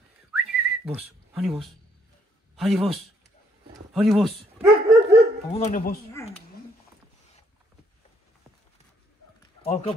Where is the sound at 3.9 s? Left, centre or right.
Centre.